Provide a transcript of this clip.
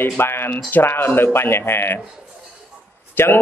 បានច្រើននៅបញ្ហាអញ្ចឹង។